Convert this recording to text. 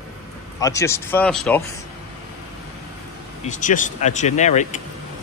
I just, first off, is just a generic